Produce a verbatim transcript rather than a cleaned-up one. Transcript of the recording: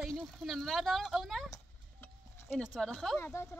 اینو نم بردارم او نه؟ اینو تو خب؟ نه.